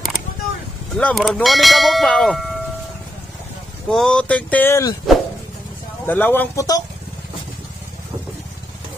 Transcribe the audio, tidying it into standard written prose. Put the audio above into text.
Ala, murag duha ni kabuk pa oh. Putik til. Dalawang putok.